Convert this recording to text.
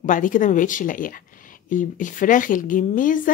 وبعد كده ما بقتش لاقياها. الفراخ الجميزة.